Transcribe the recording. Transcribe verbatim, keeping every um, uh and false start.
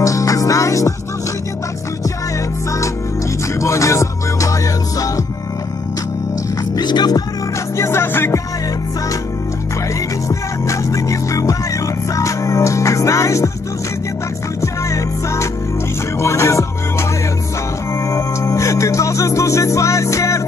Ты знаешь, то, что в жизни так случается, ничего не забывается. Спичка второй раз не зажигается, твои мечты однажды не сбываются. Ты знаешь, то, что в жизни так случается, ничего не забывается. Ты должен слушать свое сердце.